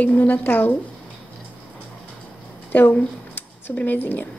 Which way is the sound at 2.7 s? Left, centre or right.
Left.